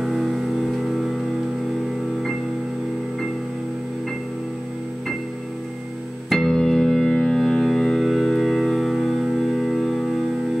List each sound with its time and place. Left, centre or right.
0.0 s music: centre
6.3 s organ: centre